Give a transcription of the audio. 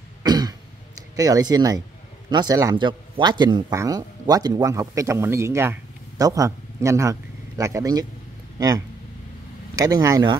Cái glycine này nó sẽ làm cho quá trình quang học cây trồng mình nó diễn ra tốt hơn, nhanh hơn, là cái thứ nhất nha. Cái thứ hai nữa.